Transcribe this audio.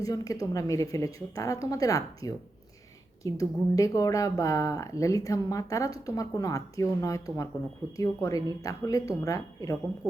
দুজনকে তোমরা মেরে ফেলেছো, তারা তোমাদের আত্মীয়, কিন্তু গুন্ডেগৌড়া বা ললিতাম্মা তারা তো তোমার কোনো আত্মীয় নয়, তোমার কোনো ক্ষতিও করেনি, তাহলে তোমরা এরকম।